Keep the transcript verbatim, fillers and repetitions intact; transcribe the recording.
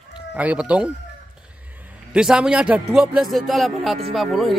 Kaki petung. Di sampingnya ada dua belas juta delapan ratus lima puluh ini.